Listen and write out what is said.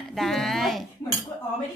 ได้ เหมือนกล้วยอ๋อไม่ได้